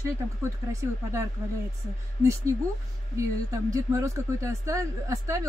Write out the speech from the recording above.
Там какой-то красивый подарок валяется на снегу, и там Дед Мороз какой-то оставил.